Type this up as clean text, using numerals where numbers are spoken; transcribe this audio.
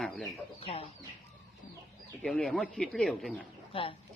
เลย ค่ะ จังเลยเฮาคิดเร็วจังน่ะ ค่ะ